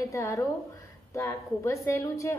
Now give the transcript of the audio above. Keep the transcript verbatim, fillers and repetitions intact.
ધારો તો આ ખૂબ જ સહેલું છે.